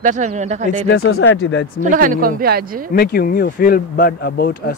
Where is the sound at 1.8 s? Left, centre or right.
Right.